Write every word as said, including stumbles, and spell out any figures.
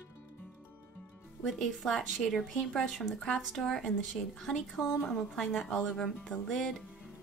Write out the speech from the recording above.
With a flat shader paintbrush from the craft store in the shade Honeycomb, I'm applying that all over the lid.